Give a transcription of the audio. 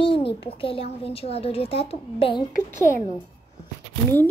Mini, porque ele é um ventilador de teto bem pequeno. Mini.